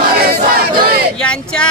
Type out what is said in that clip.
यांच्या.